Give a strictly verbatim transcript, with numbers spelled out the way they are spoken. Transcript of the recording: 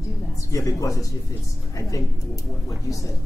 Do that. Yeah, because it's, if it's, I think what, what you said.